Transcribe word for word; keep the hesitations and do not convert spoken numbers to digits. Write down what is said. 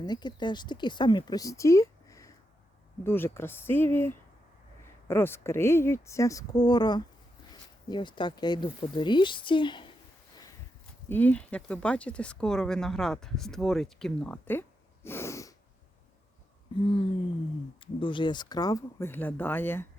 Теж такі самі прості, дуже красиві, розкриються скоро. І ось так я йду по доріжці. І, як ви бачите, скоро виноград створить кімнати. М-м, дуже яскраво виглядає.